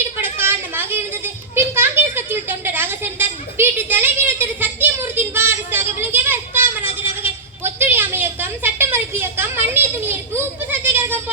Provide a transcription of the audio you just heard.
ஈடுபட காரணமாக இருந்தது. பின் காங்கிரஸ் கட்சியில் தொண்டராக சேர்ந்தார். வீட்டு தலைவீரர் திரு சத்தியமூர்த்தியின் வாரிசாக விளங்கியவர் காமராஜர் அவர்கள். ஒத்துழையாமை இயக்கம், சட்ட மறுப்பு இயக்கம், மண்ணை துணி எரிப்பு, உப்பு சத்தியாகிரகம்.